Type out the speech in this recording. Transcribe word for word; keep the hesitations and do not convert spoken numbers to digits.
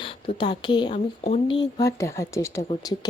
তো তাকে আমি অনেকবার দেখার চেষ্টা করছি।